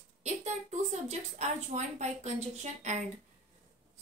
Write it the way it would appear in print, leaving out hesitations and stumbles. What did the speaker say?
If the two subjects are joined by conjunction and.